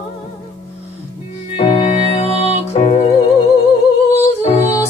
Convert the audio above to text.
Mea cruda.